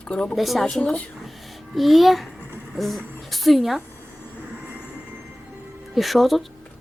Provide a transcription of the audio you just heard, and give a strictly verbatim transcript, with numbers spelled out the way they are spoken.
Коробок Десятенько. Залишилось. І з- синя. І що тут?